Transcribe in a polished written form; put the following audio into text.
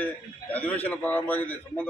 ಅಧಿವೇಶನ ಪ್ರಾರಂಭ ಆಗಿದೆ. ಸಂಬಂಧ.